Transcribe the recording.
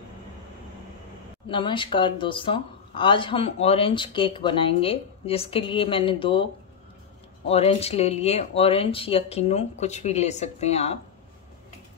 नमस्कार दोस्तों, आज हम ऑरेंज केक बनाएंगे, जिसके लिए मैंने 2 ऑरेंज ले लिए। ऑरेंज या किन्नू कुछ भी ले सकते हैं आप।